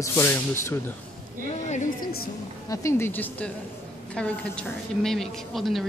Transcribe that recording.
That's what I understood. No, I don't think so. I think they just caricature and mimic ordinary.